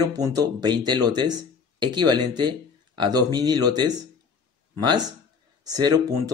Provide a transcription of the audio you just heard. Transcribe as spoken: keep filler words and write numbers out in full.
punto veinte lotes, equivalente a dos mini lotes, más cero punto.